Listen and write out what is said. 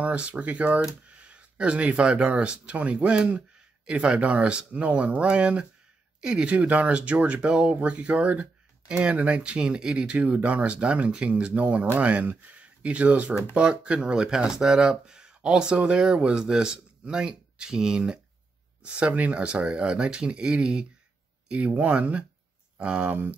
Donruss rookie card. There's an 85 Donruss Tony Gwynn, 85 Donruss Nolan Ryan, 82 Donruss George Bell rookie card, and a 1982 Donruss Diamond Kings Nolan Ryan. Each of those for a buck. Couldn't really pass that up. Also there was this 1980, 81.